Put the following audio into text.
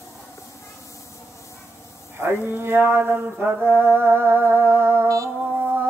حي على الفلاح.